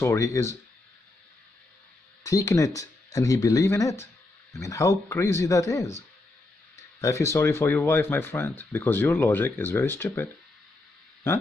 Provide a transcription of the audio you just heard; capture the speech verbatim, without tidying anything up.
He is taking it and he believe in it. I mean, how crazy that is. I feel sorry for your wife, my friend, because your logic is very stupid. Huh?